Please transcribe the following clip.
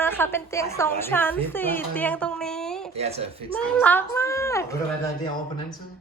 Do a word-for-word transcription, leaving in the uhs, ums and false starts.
นะคะเป็นเตียงสองชั้นสี่เตียงตรงนี้ Det er altså fedt. น่ารักมาก Og ved du hvad der er derovre på den anden side?